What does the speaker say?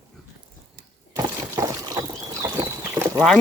วาง.